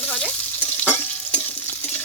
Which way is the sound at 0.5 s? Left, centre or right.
Left.